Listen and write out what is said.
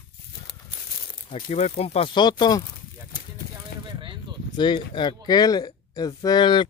Aquí va el compa Soto. Y aquí tiene que haber berrendos. Sí, aquel es el